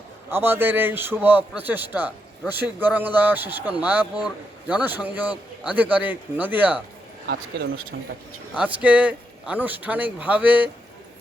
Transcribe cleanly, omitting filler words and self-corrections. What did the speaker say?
আমাদের এই শুভ প্রচেষ্টা। রসিক গৌরাঙ্গ দাস, ইস্কন মায়াপুর, জনসংযোগ আধিকারিক, নদিয়া। আজকের অনুষ্ঠানটা কি ছিল? আজকে আনুষ্ঠানিকভাবে।